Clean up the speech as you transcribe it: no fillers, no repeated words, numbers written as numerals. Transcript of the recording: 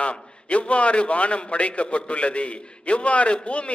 எவ்வாறு வானம் படைக்கப்பட்டுள்ளது, எவ்வாறு பூமி.